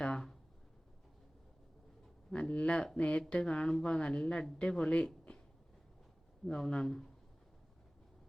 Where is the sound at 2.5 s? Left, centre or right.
Left.